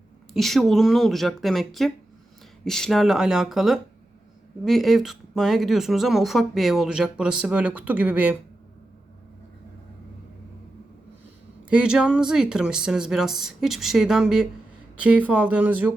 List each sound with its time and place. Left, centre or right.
0.3 s a woman's voice: centre
11.7 s a woman's voice: centre